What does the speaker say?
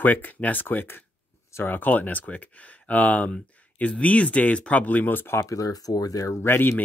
Nesquik, sorry, I'll call it Nesquik, is these days probably most popular for their ready-made